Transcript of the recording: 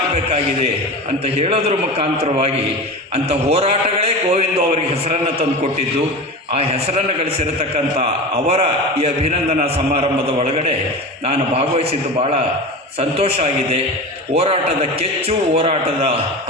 ಬೇಕಾಗಿದೆ ಅಂತ ಹೇಳೋದ್ರ ಮುಖಾಂತರವಾಗಿ ಅಂಥ ಹೋರಾಟಗಳೇ ಗೋವಿಂದು ಅವರಿಗೆ ಹೆಸರನ್ನು ತಂದುಕೊಟ್ಟಿದ್ದು. ಆ ಹೆಸರನ್ನು ಗಳಿಸಿರತಕ್ಕಂಥ ಅವರ ಈ ಅಭಿನಂದನಾ ಸಮಾರಂಭದ ಒಳಗಡೆ ನಾನು ಭಾಗವಹಿಸಿದ್ದು ಭಾಳ ಸಂತೋಷ ಆಗಿದೆ. ಹೋರಾಟದ ಕೆಚ್ಚು, ಹೋರಾಟದ.